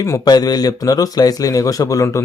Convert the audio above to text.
35,000 చెప్తున్నారు. Slightly negotiable ఉంటుంది.